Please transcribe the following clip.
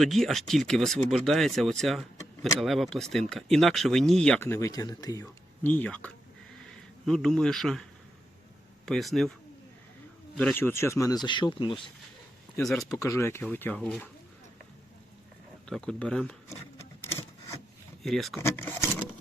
Тоді аж тільки висвобождається оця металева пластинка. Інакше ви ніяк не витягнете її. Ніяк. Ну, думаю, що пояснив. До речі, от зараз в мене защолкнулося. Я зараз покажу, як я витягував. Так от беремо і різко.